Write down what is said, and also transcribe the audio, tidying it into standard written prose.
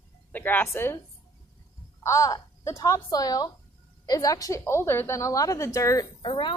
The grasses. The topsoil is actually older than a lot of the dirt around.